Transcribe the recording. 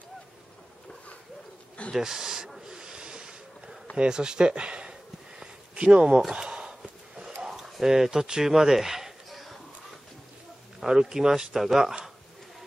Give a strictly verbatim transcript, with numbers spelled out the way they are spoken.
です。えー、そして昨日も、えー、途中まで歩きましたが、